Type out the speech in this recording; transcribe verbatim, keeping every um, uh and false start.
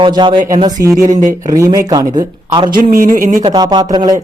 റോജാവേ എന്ന സീരിയലിന്റെ റീമേക്കാണിത്. അർജുൻ, മീനു എന്നീ കഥാപാത്രങ്ങളെ.